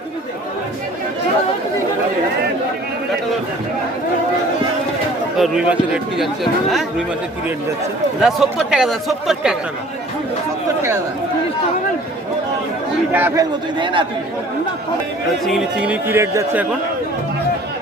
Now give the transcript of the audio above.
রুই মাছের রেট কি যাচ্ছে? রুই মাছের কি রেট যাচ্ছে? না, 70 টাকা দাদা, 70 টাকা, 70 টাকা দাদা। 20 টাকা ফেলবো, তুই দে না তুই। আর চিংড়ি কি রেট যাচ্ছে এখন?